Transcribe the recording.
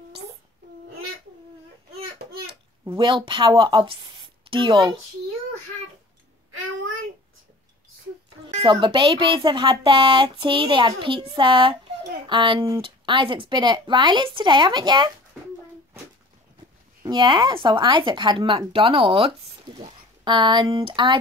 Willpower of steel. I want. So the babies have had their tea, they had pizza, and Isaac's been at Riley's today, haven't you? Yeah, so Isaac had McDonald's. Yeah. And I've